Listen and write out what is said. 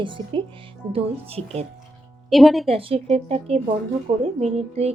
Recipe দই chicken. এবারে গ্যাসের ফ্লেমটাকে বন্ধ করে মিনিট দুয়েক।